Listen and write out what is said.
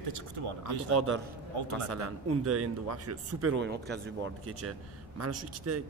Chiqib kutib oldi. Abduqodir masalan, unda endi вообще super o'yin o'tkazib yubordi kecha. Mana shu ikkita.